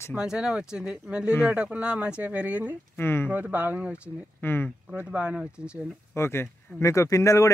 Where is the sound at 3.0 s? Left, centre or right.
Left.